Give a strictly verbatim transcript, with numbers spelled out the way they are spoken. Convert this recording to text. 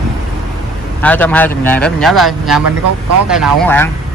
Hai trăm hai mươi ngàn để mình nhớ coi nhà mình có có cây nào không các bạn.